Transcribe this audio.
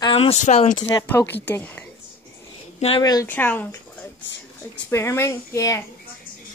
I almost fell into that pokey thing. Not really challenge, but experiment, yeah.